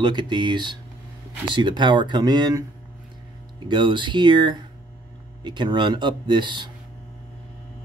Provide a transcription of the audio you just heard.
Look at these. You see the power come in. It goes here. It can run up this.